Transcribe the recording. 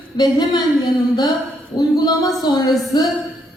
Ve hemen yanında uygulama sonrası.